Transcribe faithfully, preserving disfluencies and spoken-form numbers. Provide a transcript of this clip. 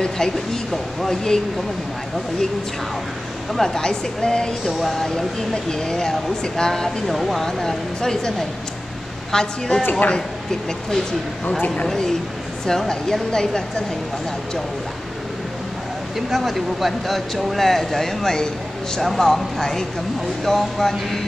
睇個 eagle 嗰個鷹，咁啊同埋嗰個鷹巢，咁啊解釋咧呢度啊有啲乜嘢啊好食啊，邊度好玩啊，咁所以真係下次咧好值得。我係極力推薦。好值得。啊如果你想嚟 Yellowknife 咧，真係要揾阿 Jo 啦。點解我哋會揾到阿 Jo 咧？就係因為上網睇，咁好多關於。